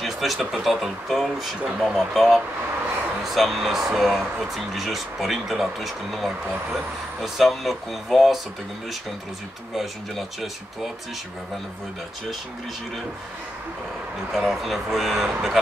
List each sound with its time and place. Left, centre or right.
0.0 s speech: centre
9.8 s speech: centre
14.3 s speech: centre